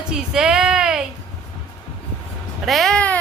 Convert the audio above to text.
এই রে।